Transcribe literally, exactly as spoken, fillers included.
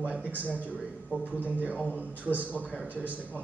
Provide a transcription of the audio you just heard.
Might exaggerate or putting their own twist or characteristic on.